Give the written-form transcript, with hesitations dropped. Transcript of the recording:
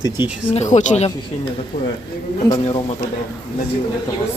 Эстетического. Не хочу я. Ощущение такое, когда мне Рома тогда налил этого.